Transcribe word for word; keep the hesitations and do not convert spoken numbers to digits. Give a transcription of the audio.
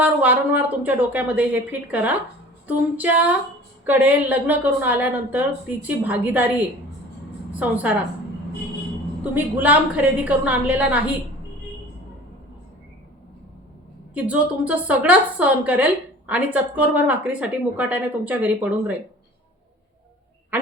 वारंवार तुमच्या डोक्यामध्ये हे फिट करा, तुमच्याकडे लग्न करून आल्यानंतर तिची भागीदारी आहे संसारात. तुम्ही गुलाम खरेदी करून आणलेला नाही की जो तुमचं सगळंच सहन करेल आणि चतकोरभर भाकरीसाठी मुकाट्याने तुमच्या घरी पडून राहील.